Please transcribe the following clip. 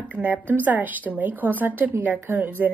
Hakkında yaptığımız araştırmayı Konsantre Bilgiler kanalı üzerinden.